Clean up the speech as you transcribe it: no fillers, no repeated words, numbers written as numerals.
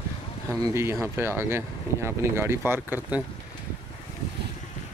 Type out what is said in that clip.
हम भी यहाँ पे आ गए, यहाँ अपनी गाड़ी पार्क करते हैं।